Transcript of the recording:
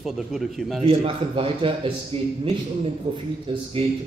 For the good of humanity. Wir machen weiter. Es geht nicht um den Profit, es geht